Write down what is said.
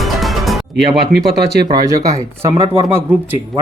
या बातमीपत्राचे प्रायोजक आहेत सम्राट वर्मा ग्रुपचे.